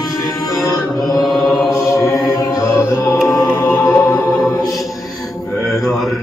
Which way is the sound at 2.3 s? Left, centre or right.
Left.